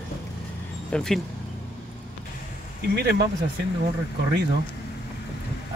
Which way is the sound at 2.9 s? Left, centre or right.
Right.